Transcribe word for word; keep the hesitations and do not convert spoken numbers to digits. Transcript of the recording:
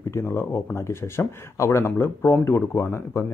P T എന്നുള്ള open ആക്കിയ ശേഷം അവിടെ നമ്മൾ പ്രോംപ്റ്റ് കൊടുക്കുകയാണ്. ഇപ്പം.